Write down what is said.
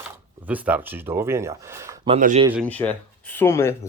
wystarczyć do łowienia. Mam nadzieję, że mi się sumy.